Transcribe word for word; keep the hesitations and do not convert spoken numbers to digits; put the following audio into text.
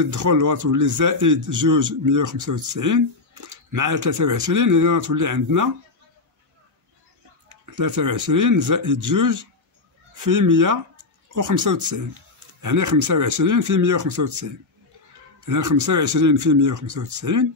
تدخل وغتولي زائد جوج مية وخمسة وتسعين مع ثلاثة وعشرين، إذا غتولي عندنا ثلاثة وعشرين زائد جوج في مية وخمسة وتسعين، يعني خمسة وعشرين في مية وخمسة وتسعين. إذا خمسة وعشرين في مية وخمسة وتسعين.